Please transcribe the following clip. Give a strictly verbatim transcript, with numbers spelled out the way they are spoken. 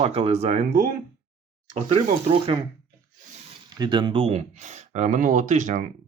Балакали за Н Б У. Отримав трохи від Н Б У. Е, Минулого тижня.